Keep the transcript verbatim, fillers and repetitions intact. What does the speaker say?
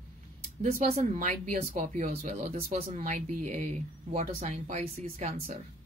This person might be a Scorpio as well, or this person might be a water sign, Pisces, Cancer.